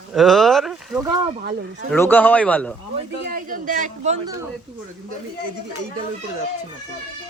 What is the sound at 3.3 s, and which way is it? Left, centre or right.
Speech, right.